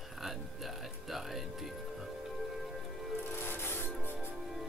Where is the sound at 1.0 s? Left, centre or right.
Centre.